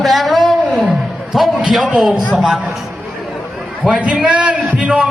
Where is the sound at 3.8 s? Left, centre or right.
Right.